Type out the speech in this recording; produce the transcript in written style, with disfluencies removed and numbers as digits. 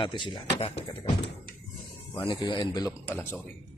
Natin sila. Teka, teka, teka. Kuhanin ko yung envelope pala, sorry.